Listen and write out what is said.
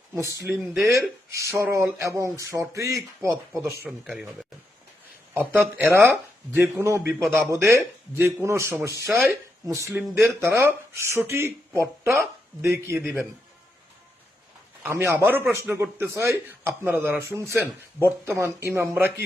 মুসলিমদের সরল এবং সঠিক পথ প্রদর্শনকারী হবেন। অর্থাৎ এরা যে কোনো বিপদ আপদে, যে কোনো সমস্যায় মুসলিমদের তারা সঠিক পথটা দেখিয়ে দিবেন। আমি আবারও প্রশ্ন করতে চাই, আপনারা যারা শুনছেন, বর্তমান ইমামরা কি